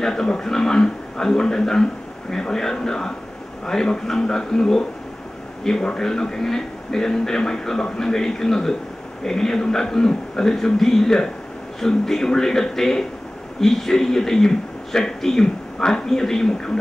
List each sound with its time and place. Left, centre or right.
0.0 s a man's voice: centre